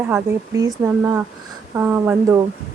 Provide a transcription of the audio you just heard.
ಹಾಗೆ ಪ್ಲೀಸ್ ನನ್ನ ಒಂದು.